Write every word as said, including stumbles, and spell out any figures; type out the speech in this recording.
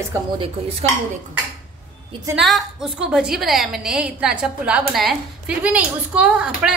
इसका मुंह देखो, इसका मुंह देखो. इतना उसको भजी बनाया मैंने, इतना अच्छा पुलाव बनाया, फिर भी नहीं उसको अपना.